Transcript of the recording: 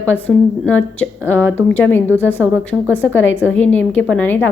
पासूनच तुमच्या मेंदूचं संरक्षण कसं करायचं हे नेमकेपणाने.